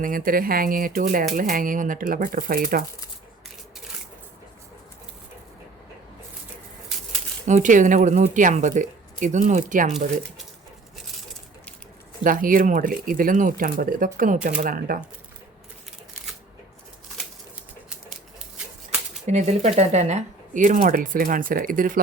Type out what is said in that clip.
ഇങ്ങനത്തെ ഒരു ഹാങ്ങിങ് 2 ലെയറിൽ ഹാങ്ങിങ് വന്നിട്ടുള്ള ബട്ടർഫ്ലൈ കേട്ടോ. 170-ന് കൂടും 150. ഇതും 150. ഇതാ ഈ ഒരു മോഡൽ, ഇതിലും 150. ഇതൊക്കെ 150 ആണ് കേട്ടോ. പിന്നെ ഇതിൽ പെട്ടിട്ട് തന്നെ ഈ ഒരു മോഡൽസിൽ കാണിച്ചു തരാം. ഇതൊരു.